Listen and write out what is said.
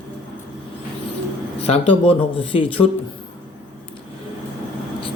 3 ตัวบน 64 ชุด